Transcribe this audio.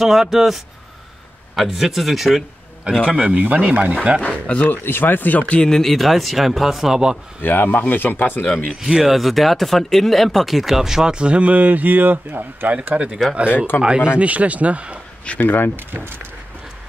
Hat es. Also die Sitze sind schön. Also die können wir irgendwie übernehmen eigentlich, ne? Also ich weiß nicht, ob die in den E30 reinpassen, aber... Ja, machen wir schon passend irgendwie. Hier, also der hatte von innen M-Paket gehabt. Schwarzen Himmel hier. Ja, geile Karre, Digga. Also hey, komm, eigentlich nicht schlecht, ne? Ich bin rein.